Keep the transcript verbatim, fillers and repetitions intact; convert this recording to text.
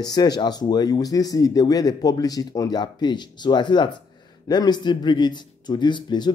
Search as well, you will still see the way they publish it on their page. So I say that let me still bring it to this place so.